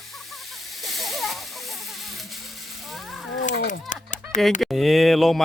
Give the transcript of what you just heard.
โอ้ เก่งนี่ลงมา